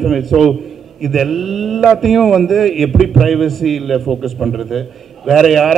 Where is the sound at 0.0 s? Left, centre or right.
Centre.